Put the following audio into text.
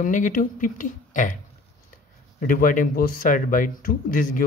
Negative 58. Dividing both sides by 2, this gives